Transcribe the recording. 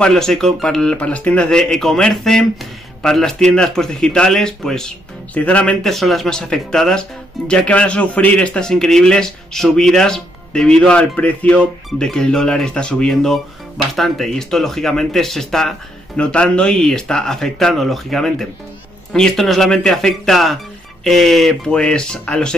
Para las tiendas de e-commerce, para las tiendas pues digitales, pues sinceramente son las más afectadas, ya que van a sufrir estas increíbles subidas debido al precio de que el dólar está subiendo bastante, y esto lógicamente se está notando y está afectando lógicamente. Y esto no solamente afecta pues a los